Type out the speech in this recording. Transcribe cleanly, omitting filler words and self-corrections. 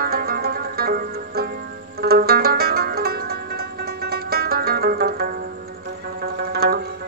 (no speech)